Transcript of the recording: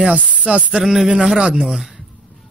Со стороны Виноградного.